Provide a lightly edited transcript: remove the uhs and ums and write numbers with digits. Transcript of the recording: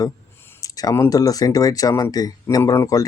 చామంతుల్లో cent white చామంతి number 1 quality.